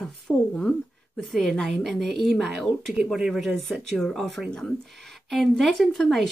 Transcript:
A form with their name and their email to get whatever it is that you're offering them. And that information